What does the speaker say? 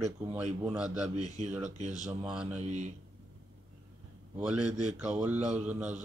کوم عیبونه، دا بیخي زړه کې زما نه وي. ولې دې کول لوظونه.